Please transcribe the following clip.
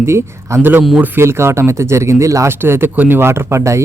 అందులో 3 ఫెయిల్ కావటం అయితే జరిగింది. లాస్ట్ అయితే కొన్ని వాటర్ పడ్డాయి.